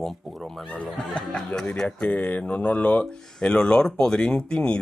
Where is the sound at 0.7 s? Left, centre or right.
Left.